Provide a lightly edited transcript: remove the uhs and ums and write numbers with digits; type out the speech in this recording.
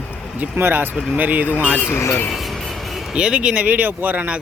JIPMER hospital மாரி இதுவும் arch உள்ளே இருக்கும். எதுக்கு இந்த வீடியோ போடுறேன்னா?